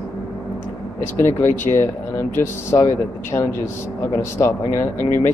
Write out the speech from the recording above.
It's been a great year, and I'm just sorry that the challenges are going to stop. I'm going to be